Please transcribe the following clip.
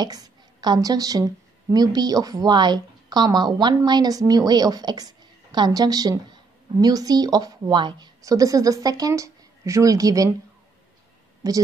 X conjunction mu b of y comma 1 minus mu a of x conjunction mu c of y. So this is the second rule given, which is